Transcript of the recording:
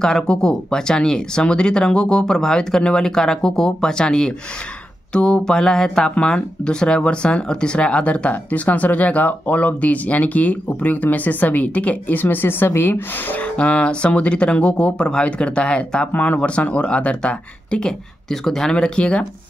कारकों को पहचानिए। समुद्री तरंगों को प्रभावित करने वाले कारकों को पहचानिए। तो पहला है तापमान, दूसरा है वर्षण और तीसरा है आर्द्रता। तो इसका आंसर हो जाएगा all of these, यानी कि उपयुक्त में से सभी। ठीक है, इसमें से सभी समुद्री तरंगों को प्रभावित करता है, तापमान, वर्षण और आर्द्रता। ठीक है, तो इसको ध्यान में रखिएगा।